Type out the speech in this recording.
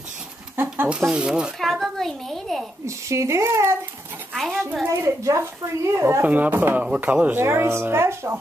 Open it up. Probably made it. She did. She made it just for you. Open up. What colors very are there? Special.